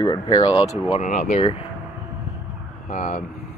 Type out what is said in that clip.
Run parallel to one another.